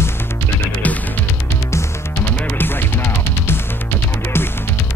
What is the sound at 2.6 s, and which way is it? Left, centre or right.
Music, left.